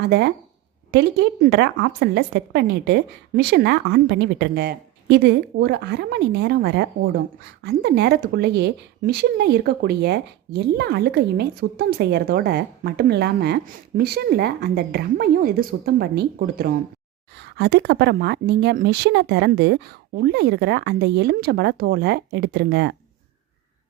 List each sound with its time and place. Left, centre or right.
0.0 s a woman's voice: right